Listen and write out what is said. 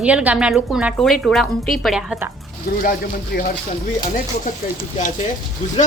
ગામના લોકોના ટોળે ટોળા ઉમટી પડ્યા હતા. ગૃહ રાજ્યમંત્રી હર્ષ સંઘવી અનેક વખત કહી ચૂક્યા છે, ગુજરાત.